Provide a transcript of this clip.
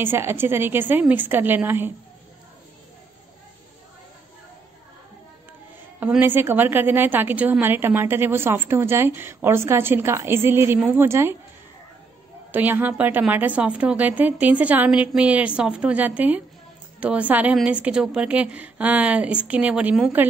इसे अच्छे तरीके से मिक्स कर लेना है। अब हमने इसे कवर कर देना है ताकि जो हमारे टमाटर है वो सॉफ्ट हो जाए और उसका छिलका इजीली रिमूव हो जाए। तो यहाँ पर टमाटर सॉफ्ट हो गए थे, 3 से 4 मिनट में ये सॉफ्ट हो जाते हैं। तो सारे हमने इसके जो ऊपर के स्किन है वो रिमूव कर।